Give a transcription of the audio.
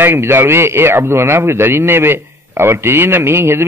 ވިދާޅުވިއޭ، އޭ ޢަބްދު މަނާފުގެ ދަރީންނޭވެ! އަވަށްޓެރީންނަށް މިހެން ހެދުމީ.